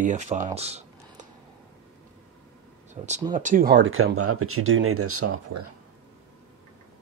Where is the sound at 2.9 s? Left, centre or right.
Centre; by 5.6 s right.